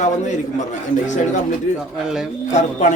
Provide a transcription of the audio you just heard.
ആവുന്നതായിരിക്കും പറഞ്ഞത്. എന്റെ ഈ സൈഡ് കംപ്ലീറ്റ് വെള്ളയും കറുപ്പാണ്.